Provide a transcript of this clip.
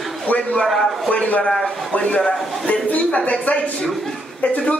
When you are the thing that excites you is to do.